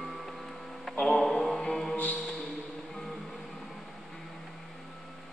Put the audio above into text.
Almost too.